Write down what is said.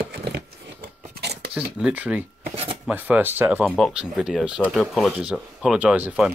This is literally my first set of unboxing videos, so I do apologise if I'm